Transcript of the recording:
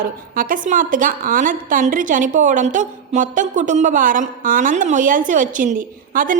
అకస్మాత్తుగా ఆనంద్ తండ్రి చనిపోవడంతో మొత్తం కుటుంబ భారం ఆనంద్ మోయాల్సి వచ్చింది. అతని.